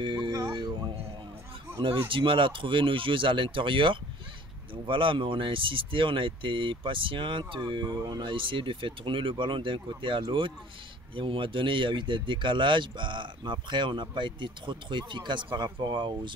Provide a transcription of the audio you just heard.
On avait du mal à trouver nos joueuses à l'intérieur. Donc voilà, mais on a insisté, on a été patiente, on a essayé de faire tourner le ballon d'un côté à l'autre. Et à un moment donné, il y a eu des décalages, bah, mais après, on n'a pas été trop trop efficace par rapport aux